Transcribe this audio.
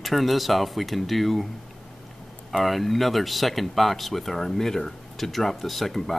Turn this off, we can do another second box with our emitter to drop the second box.